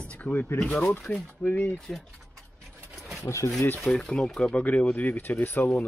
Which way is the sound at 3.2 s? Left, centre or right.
Left.